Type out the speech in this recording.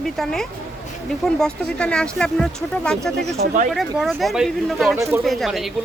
বিতানে লিখন বস্ত্রবিতানে আসলে আপনারা ছোট বাচ্চা থেকে শুরু করে বড়দের বিভিন্ন কালেকশন পেয়ে যাবেন। এগুলো।